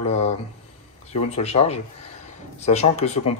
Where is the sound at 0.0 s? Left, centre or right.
Centre.